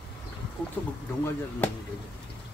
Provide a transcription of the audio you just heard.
اوتھوں ڈونگھا جیہا مینوں دے۔